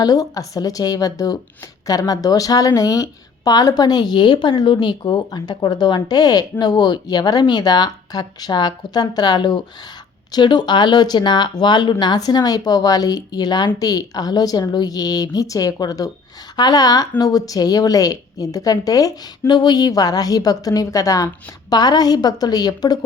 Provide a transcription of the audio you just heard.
అస్సలు చేయవద్దు. కర్మ దోషాలని పాలుపనే ఏ పనులు నీకు అంటకూడదు. అంటే నువ్వు ఎవరి మీద కక్ష, కుతంత్రాలు, చెడు ఆలోచన, వాళ్ళు నాశనమైపోవాలి ఇలాంటి ఆలోచనలు ఏమీ చేయకూడదు. అలా నువ్వు చేయవులే, ఎందుకంటే నువ్వు ఈ వారాహి భక్తునివి కదా. వారాహి భక్తులు ఎప్పుడు